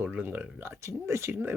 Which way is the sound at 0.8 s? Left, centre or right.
Right.